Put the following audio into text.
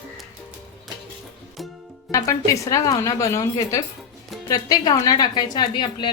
आपण तिसरा घावना बनवून घेतोय. प्रत्येक घावना टाकायच्या आधी आपल्याला